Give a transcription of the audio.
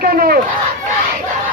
কেন?